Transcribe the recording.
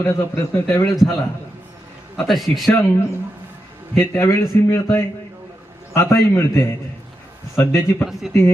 प्रयत्न त्यावेळेस झाला. आता शिक्षण हे त्यावेळेसही मिळत आहे, आताही मिळते आहे. सध्याची परिस्थिती हे.